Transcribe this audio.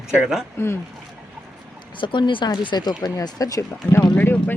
కదా. సో కొన్ని సారీస్ అయితే ఓపెన్ చేస్తారు, చూద్దాం. అంటే ఆల్రెడీ ఓపెన్.